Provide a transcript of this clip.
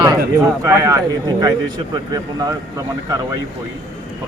जो काय आहे ती कायदेशीर प्रक्रिया पुन्हा प्रमाणे कारवाई होईल.